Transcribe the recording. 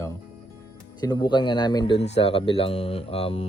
Sinubukan nga namin dun sa kabilang